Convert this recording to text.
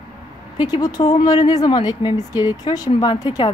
Peki bu tohumları ne zaman ekmemiz gerekiyor? Şimdi ben teker